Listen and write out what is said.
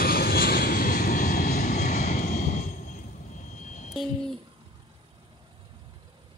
Ini.